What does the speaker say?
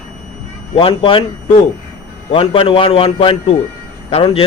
1.2, 1.1, 1.2, কারণ।